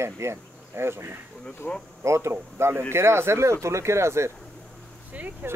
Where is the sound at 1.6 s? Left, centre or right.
Centre.